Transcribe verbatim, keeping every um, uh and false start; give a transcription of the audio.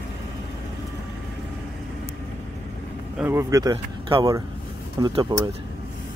And we've got a cover on the top of it.